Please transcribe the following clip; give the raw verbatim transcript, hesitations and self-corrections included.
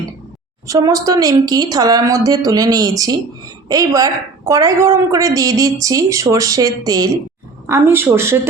সমস্ত নিমকি থালার মধ্যে তুলে নিয়েছি। এইবার কড়াই গরম করে দিয়ে দিচ্ছি সর্ষের তেল। আমি সর্ষের।